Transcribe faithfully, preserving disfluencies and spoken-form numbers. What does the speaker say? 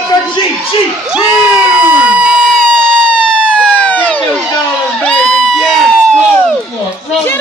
For G G Cruz! Get those dollars, baby. Yes, roll for it. Roll.